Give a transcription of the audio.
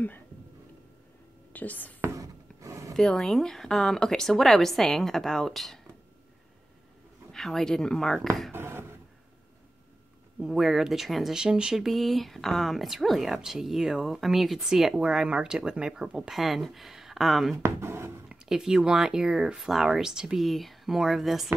Just filling. Okay, so what I was saying about how I didn't mark where the transition should be, it's really up to you. I mean, you could see it where I marked it with my purple pen. If you want your flowers to be more of this